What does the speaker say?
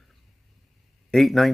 8, 9.